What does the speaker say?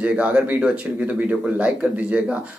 अगर वीडियो अच्छी लगी तो वीडियो को लाइक कर दीजिएगा।